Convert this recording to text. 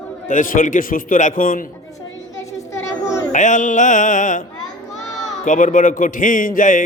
তাদের শরীরকে সুস্থ রাখুন। শরীরকে সুস্থ রাখুন। আয় আল্লাহ, কবর বড় কঠিন যায়।